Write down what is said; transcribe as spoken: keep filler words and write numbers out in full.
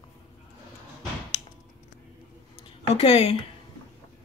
Okay.